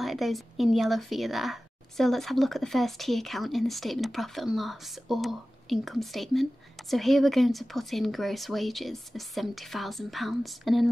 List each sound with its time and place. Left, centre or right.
0.0 s speech: centre